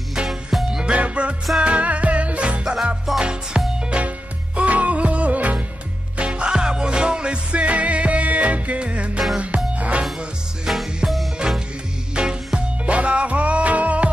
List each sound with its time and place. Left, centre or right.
0.1 s music: centre
0.9 s music: right
2.6 s music: centre
4.6 s music: right
10.7 s music: centre; by 14.1 s right